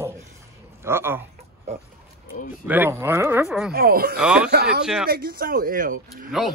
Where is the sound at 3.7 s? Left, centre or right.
Right.